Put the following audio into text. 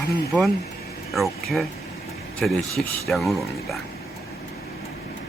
한 번 이렇게 재래식 시장을 옵니다.